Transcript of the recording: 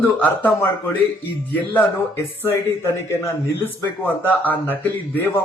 ಅರ್ಥ ಮಾಡ್ಕೊಳ್ಳಿ, ಇದೆಲ್ಲಾನು SIT ತನಿಖೆನ ನಿಲ್ಲಿಸಬೇಕು ಅಂತ ಆ ನಕಲಿ ದೇವ.